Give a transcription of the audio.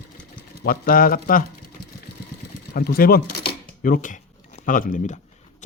왔다 갔다 한 두세 번 이렇게 박아주면 됩니다.